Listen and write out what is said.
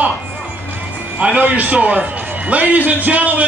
I know you're sore. Ladies and gentlemen.